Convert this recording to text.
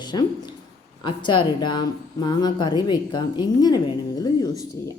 ശേഷം അച്ചാറിടാം, മാങ്ങ കറി വയ്ക്കാം, എങ്ങനെ വേണമെങ്കിലും യൂസ് ചെയ്യാം.